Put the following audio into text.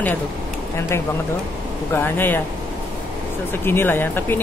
Ya tuh, enteng banget tuh bukaannya ya, segini lah ya. Tapi ini